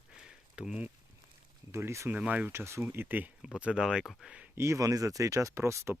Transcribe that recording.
Тому до лісу не маю часу йти, бо це далеко. І вони за цей час просто.